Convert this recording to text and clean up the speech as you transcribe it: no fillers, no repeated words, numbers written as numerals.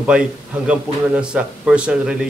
By hanggang puro na lang sa personal relationship.